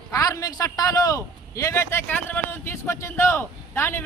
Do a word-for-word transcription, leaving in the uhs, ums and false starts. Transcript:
కార్మిక చట్టాలు ఏవైతే కేంద్ర ప్రభుత్వం తీసుకొచ్చిందో దాన్ని.